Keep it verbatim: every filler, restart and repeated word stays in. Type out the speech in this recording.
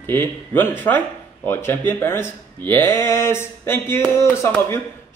Okay, you want to try? Or champion parents? Yes, thank you, some of you.